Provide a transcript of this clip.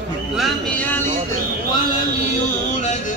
لم يلد ولم يولد.